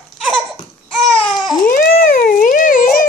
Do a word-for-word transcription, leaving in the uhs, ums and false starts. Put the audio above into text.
Here, here.